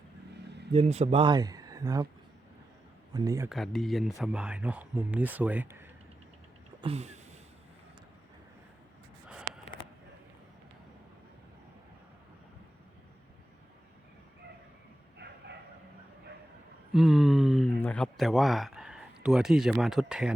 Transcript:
เย็นสบายนะครับ วันนี้อากาศดีเย็นสบายเนาะมุมนี้สวย นะครับ แต่ว่า ตัวที่จะมาทดแทน